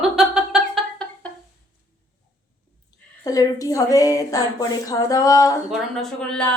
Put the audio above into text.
তাহলে রুটি হবে, তারপরে খাওয়া দাওয়া, গরম রসগোল্লা।